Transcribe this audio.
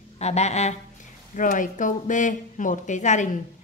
3A. Rồi câu B, một cái gia đình.